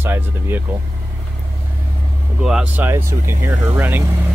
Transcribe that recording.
Sides of the vehicle. We'll go outside so we can hear her running.